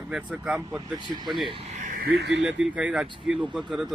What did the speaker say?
करण्याचं काम पद्धतशीरपणे बीड जिल्ह्यातील काही राजकीय लोक करत.